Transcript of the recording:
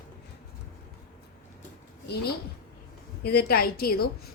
ഇനി ഇത് ടൈറ്റ് ചെയ്തു.